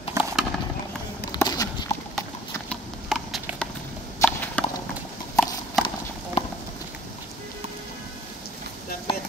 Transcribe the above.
Đặc biệt.